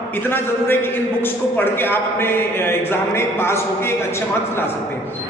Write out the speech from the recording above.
इतना जरूर है कि इन बुक्स को पढ़ के आप अपने एग्जाम में पास होकर एक अच्छे मार्क्स ला सकते हैं।